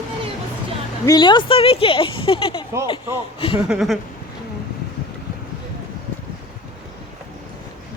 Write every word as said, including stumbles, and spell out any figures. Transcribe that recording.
Biliyoruz tabii ki. Sol sol.